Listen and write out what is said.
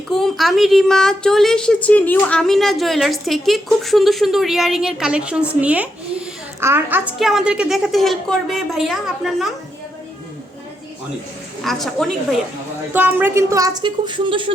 আমি রিমা চলে এসেছি নিউ আমিনা জুয়েলার্স থেকে খুব সুন্দর সুন্দর ইয়ারিংয়ের কালেকশনস নিয়ে। আর আজকে আমাদেরকে দেখাতে হেল্প করবে ভাইয়া, আপনার নাম? অনেক। আচ্ছা, অনিক ভাইয়া। তো আমরা কিন্তু আজকে খুব সুন্দর।